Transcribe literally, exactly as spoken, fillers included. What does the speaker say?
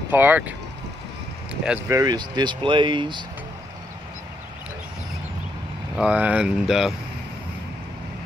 Park has various displays and uh,